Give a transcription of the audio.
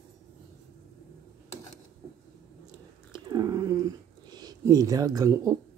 Nilagang.